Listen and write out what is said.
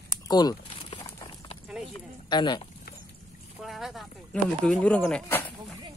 Kul. Enek. Enek. Kul elek tapi. Nah, mugi nyurung kena.